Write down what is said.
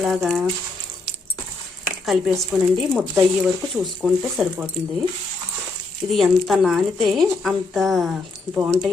అలాగా కలిపేసుకునండి. ముద్ద అయ్యే వరకు చూసుకుంటే సరిపోతుంది. ఇది ఎంత నానితే అంత బాగుంటాయి.